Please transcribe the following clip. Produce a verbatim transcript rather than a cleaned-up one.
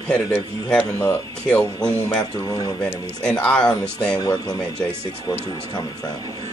Repetitive, you having to kill room after room of enemies, and I understand where Clement J six four two is coming from.